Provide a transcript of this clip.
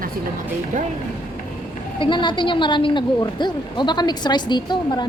Na sila madaygay. Tignan natin yung maraming nag-order. O baka mixed rice dito. Marami.